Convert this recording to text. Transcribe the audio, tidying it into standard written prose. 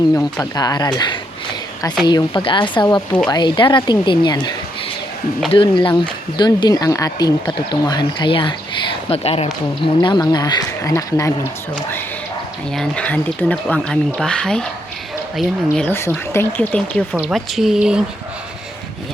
Inyong pag-aaral. Kasi yung pag-aasawa po ay darating din yan. Doon lang, doon din ang ating patutunguhan. Kaya mag-aral po muna mga anak namin. So, ayan, andito na po ang aming bahay. Ayun yung yellow. So, thank you for watching.